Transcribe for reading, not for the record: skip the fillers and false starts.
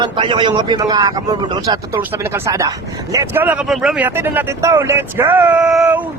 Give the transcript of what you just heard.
Tayo ngayong gabi, mga kabrum, doon sa tutulong sa tabi ng kalsada. Let's go, mga kabrum, hatid na natin to. Let's go!